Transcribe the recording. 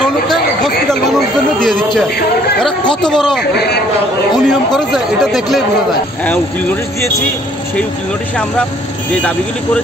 লোকের হসপিটাল বানানোর জন্য দিয়ে দিচ্ছে। এরা কত বড় অনিয়ম করেছে এটা দেখলেই বোঝা যায়। হ্যাঁ, উকিল নোটিশ দিয়েছি, সেই উকিল নোটিশে আমরা যে দাবিগুলি করে।